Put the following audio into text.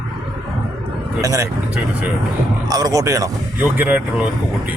എങ്ങനെ? തീർച്ചയായിട്ടും. അവർക്ക് വോട്ട് ചെയ്യണോ? യോഗ്യരായിട്ടുള്ളവർക്ക് വോട്ട് ചെയ്യും.